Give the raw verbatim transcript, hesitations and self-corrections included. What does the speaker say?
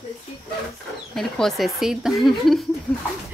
El Josecito.